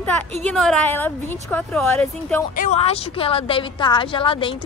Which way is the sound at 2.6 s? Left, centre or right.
Left.